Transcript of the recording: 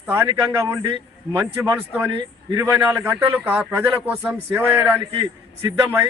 స్థానికంగా ఉండి మంచి మనసుతోని 24 గంటలు ప్రజల కోసం సేవ చేయడానికి సిద్ధమై.